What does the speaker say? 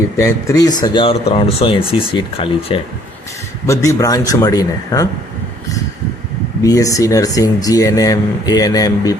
33,380 seat ખાલી છે બધી બ્રાન્ચ મળીને. હા, BSc nursing, GNM, ANM, B.